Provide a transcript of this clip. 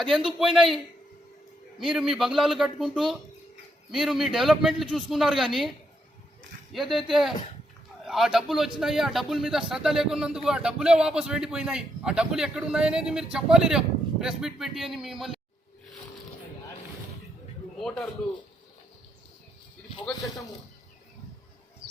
అది ఎందుకు పోయినాయి? మీరు మీ బంగ్లాలు కట్టుకుంటూ మీరు మీ డెవలప్మెంట్లు చూసుకున్నారు, కానీ ఏదైతే ఆ డబ్బులు వచ్చినాయి, ఆ డబ్బుల మీద శ్రద్ధ లేకున్నందుకు ఆ డబ్బులే వాపసు వెళ్ళిపోయినాయి. ఆ డబ్బులు ఎక్కడున్నాయనేది మీరు చెప్పాలి రేపు ప్రెస్ మీట్ పెట్టి అని మిమ్మల్ని. మోటార్లు, ఇది పొగ చట్టము.